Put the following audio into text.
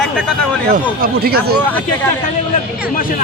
একটা কথা বলি আপু। আপু ঠিক আছে। কেকটা খাইলে বলে ঘুম আসে না।